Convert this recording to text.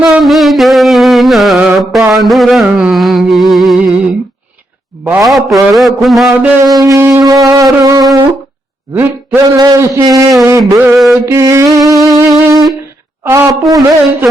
मी देईन पांडुरंगी. बाप रखुमादेवी वारू विठ्ठलशी भेटी, आपुले.